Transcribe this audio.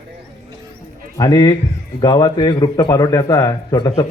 आणि गावाचं एक रुपटं पालटण्याचा छोटासा.